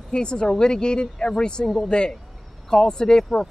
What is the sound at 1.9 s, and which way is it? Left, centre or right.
Speech, left.